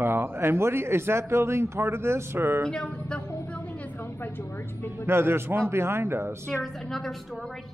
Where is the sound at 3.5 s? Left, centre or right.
Left.